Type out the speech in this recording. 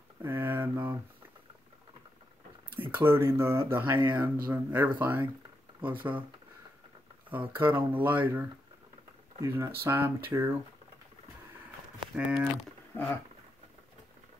And including the hands and everything was cut on the laser using that sign material. And I